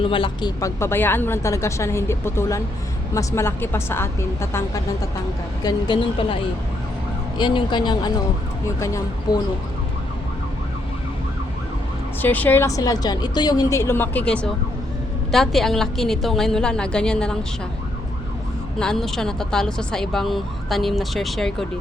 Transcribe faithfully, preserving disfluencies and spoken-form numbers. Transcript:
Lumalaki. Pag pabayaan mo lang talaga siya na hindi putulan, mas malaki pa sa atin, tatangkad ng tatangkad. Gan ganun pala eh. Yan yung kanyang ano, yung kanyang puno. Share-share lang sila dyan. Ito yung hindi lumaki guys oh. Dati ang laki nito, ngayon wala na, ganyan na lang siya. Na ano siya, natatalo sa sa ibang tanim na share-share ko dito.